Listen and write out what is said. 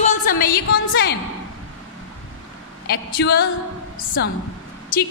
सम है, ये कौन सा है? एक्चुअल सम, ठीक।